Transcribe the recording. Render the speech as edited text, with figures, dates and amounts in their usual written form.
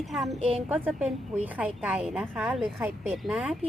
ทำเองก็จะเป็นปุ๋ยไข่ไก่นะคะ หรือไข่เป็ดนะที่